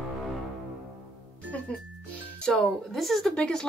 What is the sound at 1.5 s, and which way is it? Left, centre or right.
Music, left.